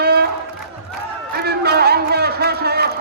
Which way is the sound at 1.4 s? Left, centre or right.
Right.